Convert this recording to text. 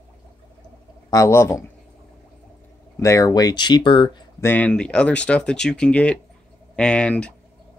I love them. They are way cheaper than the other stuff that you can get, and